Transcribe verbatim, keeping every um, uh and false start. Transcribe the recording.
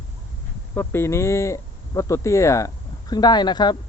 รถปีนี้รถตัวเตี้ยเพิ่งได้นะครับ